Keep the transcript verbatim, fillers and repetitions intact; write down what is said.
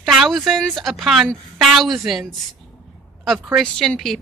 Thousands upon thousands of Christian people.